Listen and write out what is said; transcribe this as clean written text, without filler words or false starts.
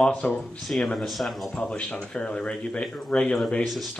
Also see them in the Sentinel published on a fairly regular basis.